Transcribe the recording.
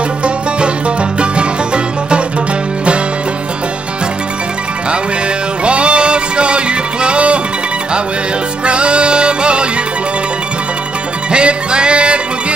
I will wash all your clothes, I will scrub all your floors. If that will get